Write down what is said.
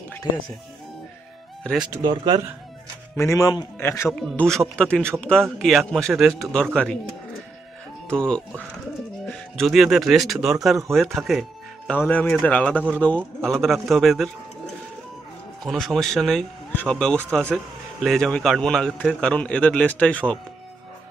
ঠিক আছে। রেস্ট দরকার, মিনিমাম 1 সপ্তাহ, 2 সপ্তাহ, 3 সপ্তাহ কি 1 মাসের রেস্ট দরকারই। তো যদি এদের রেস্ট দরকার হয়ে থাকে তাহলে আমি এদের আলাদা করে দেবো, আলাদা রাখতে হবে এদের, কোনো সমস্যা নেই, সব ব্যবস্থা আছে। লেজ আমি কাটবো না আগের থেকে, কারণ এদের লেজটাই সব।